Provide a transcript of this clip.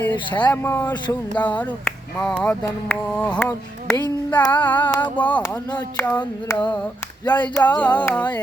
শ্যাম সুন্দর মদন মোহন বৃন্দাবন চন্দ্র জয় জয়।